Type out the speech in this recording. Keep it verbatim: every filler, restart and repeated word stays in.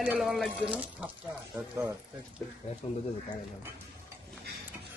লবণ লাগবে না। সুন্দর।